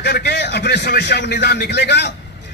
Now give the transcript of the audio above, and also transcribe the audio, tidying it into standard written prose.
करके अपने समस्याओं का निदान निकलेगा।